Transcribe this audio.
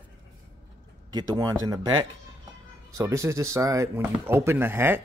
Get the ones in the back. So this is the side when you open the hat.